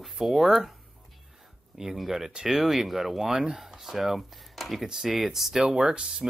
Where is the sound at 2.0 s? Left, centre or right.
Centre.